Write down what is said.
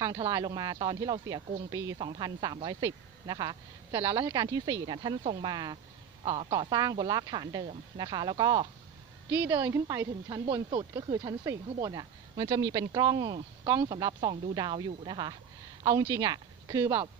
พังทลายลงมาตอนที่เราเสียกรุงปี 2310 นะคะ เสร็จแล้วรัชกาลที่4เนี่ยท่านทรงมา ก่อสร้างบนรากฐานเดิมนะคะ แล้วก็ กี้เดินขึ้นไปถึงชั้นบนสุดก็คือชั้น 4 ข้างบนอ่ะมันจะมีเป็นกล้องสำหรับส่องดูดาวอยู่นะคะ เอาจริงๆอ่ะคือแบบ